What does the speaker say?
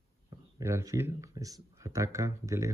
El alfil ataca de lejos.